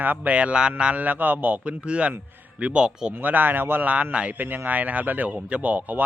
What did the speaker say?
ครับแบรนด์ร้านนั้นแล้วก็บอกเพื่อนๆ หรือบอกผมก็ได้นะว่าร้านไหนเป็นยังไงนะครับ แล้วเดี๋ยวผมจะบอกเขาว่า